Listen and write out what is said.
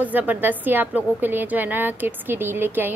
ज़बरदस्ती आप लोगों के लिए जो है ना किड्स की डील लेके आई।